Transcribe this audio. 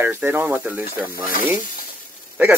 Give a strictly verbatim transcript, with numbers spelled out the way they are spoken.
They don't want to lose their money. They got